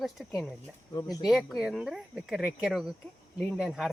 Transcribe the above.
ಅಷ್ಟಕ್ಕೇನು ಇಲ್ಲ. ನೀವು ಬೇಕು ಅಂದರೆ ಬೇಕಾದ್ರೆ ರೆಕ್ಕೆ ರೋಗಕ್ಕೆ ಲಿಂಡನ್.